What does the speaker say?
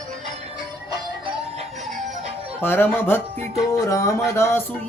పరమభక్తితో Ramadasu.